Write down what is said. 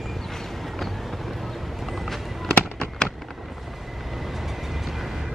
(no speech)